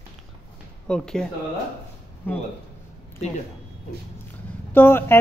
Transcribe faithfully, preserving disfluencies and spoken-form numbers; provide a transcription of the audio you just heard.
Okay. ऐसा वाला वो वाला, ठीक है। तो।